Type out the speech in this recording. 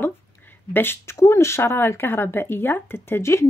باش تكون الشرارة الكهربائية تتجه.